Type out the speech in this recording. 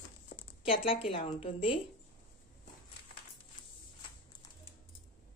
Catalogue ఇలా ఉంటుంది.